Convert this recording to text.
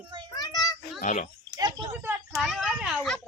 હાલો. એ ખુશી તો આજ ખાને આવે આવું.